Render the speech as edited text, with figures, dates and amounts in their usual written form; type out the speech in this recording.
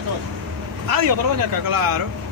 Adiós, pero venga acá, claro.